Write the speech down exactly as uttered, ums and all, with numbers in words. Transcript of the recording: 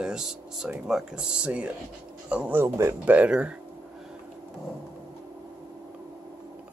This so you might can see it a little bit better.